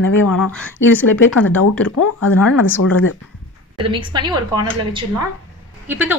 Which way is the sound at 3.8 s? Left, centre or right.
Centre.